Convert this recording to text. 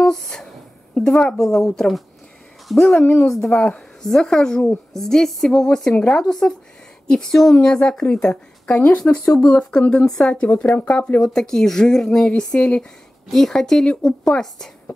Минус 2 было утром. Было минус 2. Захожу. Здесь всего 8 градусов, и все у меня закрыто. Конечно, все было в конденсате. Вот прям капли вот такие жирные висели и хотели упасть.